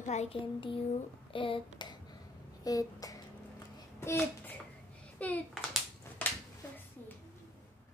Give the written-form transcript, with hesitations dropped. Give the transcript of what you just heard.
If I can do it. Let's see.